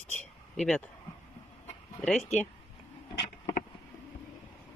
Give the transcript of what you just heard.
Ребят, здрасте.